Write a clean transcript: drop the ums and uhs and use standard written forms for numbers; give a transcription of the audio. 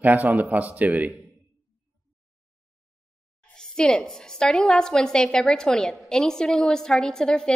Pass on the positivity. Students, starting last Wednesday, February 20th, any student who is tardy to their